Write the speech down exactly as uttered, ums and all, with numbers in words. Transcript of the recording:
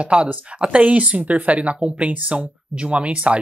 Até isso interfere na compreensão de uma mensagem.